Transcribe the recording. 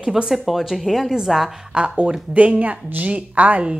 Que você pode realizar a ordenha de alho.